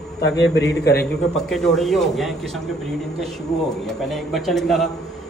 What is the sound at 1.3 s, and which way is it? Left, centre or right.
A man's voice, centre.